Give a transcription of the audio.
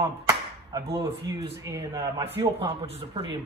I blew a fuse in my fuel pump, which is a pretty